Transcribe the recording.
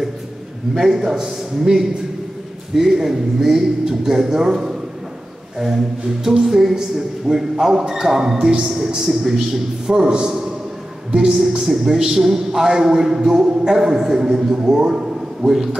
That made us meet, he and me together, and the two things that will outcome this exhibition. First, this exhibition, I will do everything in the world, will